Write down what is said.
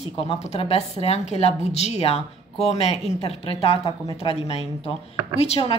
Ma potrebbe essere anche la bugia come interpretata come tradimento. Qui c'è una